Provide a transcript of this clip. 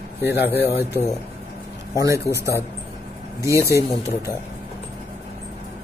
এর আগে হয়তো অনেক উস্তাদ দিয়েছে এই মন্ত্রটা।